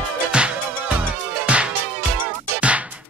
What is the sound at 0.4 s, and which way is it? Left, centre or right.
Music, right.